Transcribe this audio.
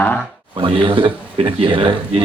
วันนี้รู้สึกเป็นเกียรติและยิน